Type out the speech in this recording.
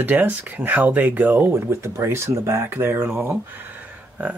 The desk and how they go, and with the brace in the back there and all.